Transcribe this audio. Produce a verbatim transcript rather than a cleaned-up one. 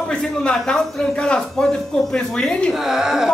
Pensei no Natal, trancaram as portas, ficou preso ele. É.